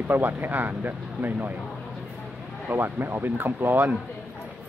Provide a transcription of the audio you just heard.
ประวัติให้อ่านด้วยหน่อยๆ ประวัติไหมออกเป็นคำกลอน